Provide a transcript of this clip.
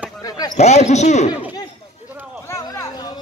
5 to shoot.